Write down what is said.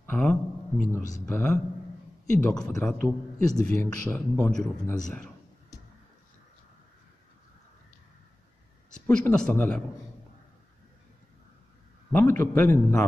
A minus b i do kwadratu jest większe bądź równe 0. Spójrzmy na stronę lewą. Mamy tu pewien